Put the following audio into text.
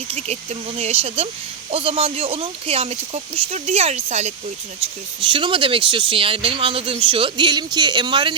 Şahitlik ettim, bunu yaşadım. O zaman diyor onun kıyameti kopmuştur. Diğer risalet boyutuna çıkıyorsun. Şunu mu demek istiyorsun yani, benim anladığım şu. Diyelim ki Emmare.